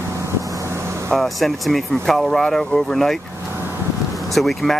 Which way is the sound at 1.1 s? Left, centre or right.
Centre.